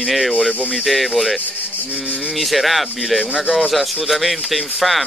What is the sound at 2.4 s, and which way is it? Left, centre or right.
Speech, centre.